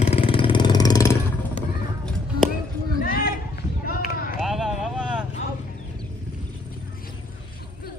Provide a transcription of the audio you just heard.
वाह वाह वाह वाह।